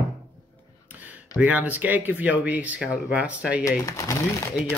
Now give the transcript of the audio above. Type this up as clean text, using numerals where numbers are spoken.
We gaan eens kijken via jouw weegschaal. Waar sta jij nu in jouw